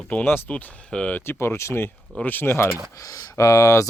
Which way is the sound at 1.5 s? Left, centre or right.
Left.